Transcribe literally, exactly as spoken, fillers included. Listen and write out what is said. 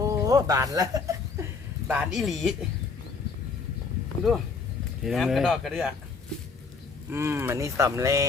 บานละ บานอีหลี ดู เทลงเลย น้ำกระดอกกระเดือ อืมอันนี้สำแล